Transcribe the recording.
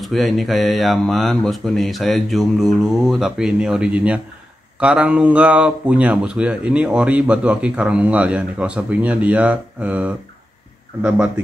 Bosku ya, ini kayak Yaman bosku nih. Saya zoom dulu, tapi ini originnya Karangnunggal punya bosku ya. Ini ori batu akik Karangnunggal ya. Nih kalau sampingnya dia ada batik.